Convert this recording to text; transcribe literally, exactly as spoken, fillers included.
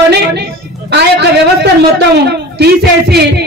ఆ యొక్క వ్యవస్థను మొత్తం తీసేసి.